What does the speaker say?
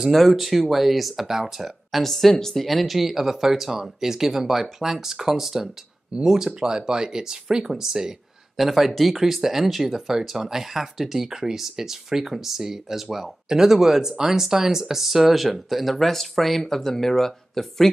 There's no two ways about it. And since the energy of a photon is given by Planck's constant multiplied by its frequency, then if I decrease the energy of the photon, I have to decrease its frequency as well. In other words, Einstein's assertion that in the rest frame of the mirror, the